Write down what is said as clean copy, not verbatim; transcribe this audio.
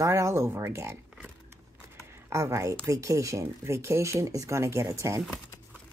Start all over again. All right, vacation. Vacation is going to get a 10.